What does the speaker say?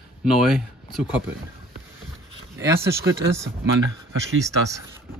neu zu koppeln. Der erste Schritt ist, man verschließt das.